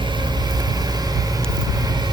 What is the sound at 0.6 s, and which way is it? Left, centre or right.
Vehicle, right.